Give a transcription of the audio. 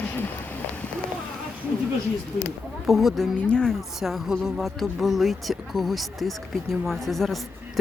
Погода міняється, голова то болить, когось тиск піднімається. Зараз.